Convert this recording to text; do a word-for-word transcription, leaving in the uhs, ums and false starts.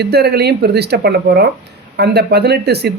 சித்தர்களையும் பிரதிஷ்டை பண்ண போகிறோம். அந்த பதினெட்டு சித்த.